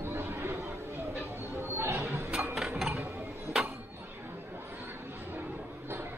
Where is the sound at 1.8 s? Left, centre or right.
Right.